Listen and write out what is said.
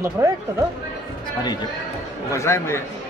Законопроекта, да? Смотрите, уважаемые.